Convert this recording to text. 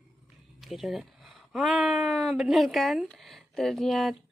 Kita lihat. Ah, benar kan? Ternyata.